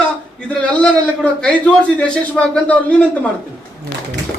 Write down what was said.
ಇದರಲ್ಲೆಲ್ಲರಲ್ಲಿ ಕೂಡ ಕೈ ಜೋಡಿಸಿ ಯಶಸ್ವಿ ಅಂತ ಅವ್ರು ವಿನಂತಿ ಮಾಡ್ತೀನಿ.